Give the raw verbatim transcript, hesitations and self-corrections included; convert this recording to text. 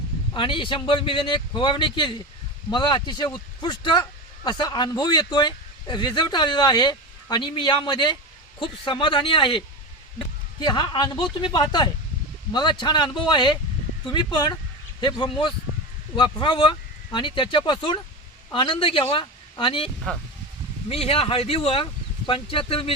आणि शंभर मिलीने एक फवारणी केली. मला अतिशय उत्कृष्ट असा अनुभव येतोय, रिझल्ट आलेला आहे आणि मी यामध्ये खूप समाधानी आहे की हा अनुभव तुम्ही पाहताय, मला छान अनुभव आहे. तुम्ही पण हे ब्रह्मोस वापरावं आणि त्याच्यापासून आनंद घ्यावा. आणि मी ह्या हळदीवर पंच्याहत्तर मिली.